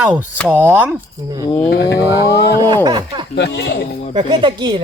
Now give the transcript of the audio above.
92 โอ้ ก็คือตะกี้